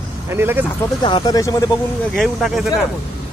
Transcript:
आणि लगेच स्वतःच्या हातारेषेमध्ये बघून घेऊन टाकायचं ना.